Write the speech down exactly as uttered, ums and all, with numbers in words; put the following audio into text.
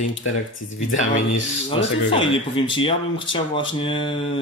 Interakcji z widzami niż Ale to fajnie, powiem ci, ja bym chciał właśnie.